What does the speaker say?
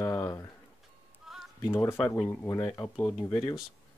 be notified when I upload new videos.